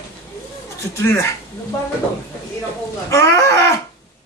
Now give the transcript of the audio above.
食ってるね。ああ。